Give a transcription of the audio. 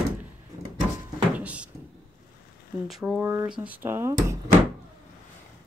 Just drawers and stuff.